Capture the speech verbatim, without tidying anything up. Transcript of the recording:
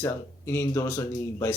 Ang iniendorso ni Vice.